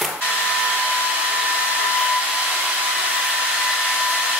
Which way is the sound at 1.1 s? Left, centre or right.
Right.